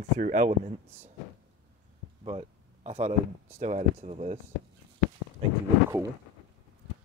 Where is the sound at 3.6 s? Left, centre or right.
Right.